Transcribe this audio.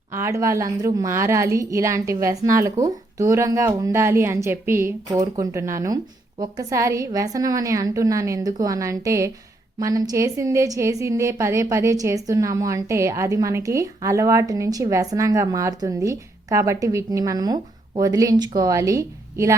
ఆడవాళ్ళందరూ మారాలి, ఇలాంటి వ్యసనాలకు దూరంగా ఉండాలి అని చెప్పి కోరుకుంటున్నాను. ఒక్కసారి వ్యసనం అని అంటున్నాను ఎందుకు అని అంటే, మనం చేసిందే చేసిందే పదే పదే చేస్తున్నాము అంటే అది మనకి అలవాటు నుంచి వ్యసనంగా మారుతుంది. కాబట్టి వీటిని మనము వదిలించుకోవాలి. ఇలా.